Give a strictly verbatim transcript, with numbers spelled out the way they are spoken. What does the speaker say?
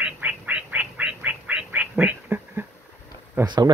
À, sống đây.